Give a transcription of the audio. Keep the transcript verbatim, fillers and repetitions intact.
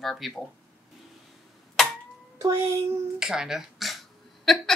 Our people. Twang. Kinda.